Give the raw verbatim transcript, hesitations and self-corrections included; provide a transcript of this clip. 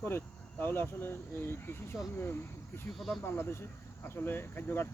করে, তাহলে আসলে এই কৃষি কৃষি প্রধান বাংলাদেশে আসলে খাদ্য ঘাটতি।